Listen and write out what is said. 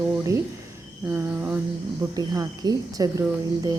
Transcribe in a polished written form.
ಓಡಿ ಒಂದು ಬುಟ್ಟಿಗೆ ಹಾಕಿ ಚಗ್ರು ಇಲ್ಲದೆ.